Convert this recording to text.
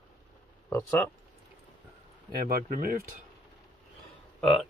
That's that. Airbag removed.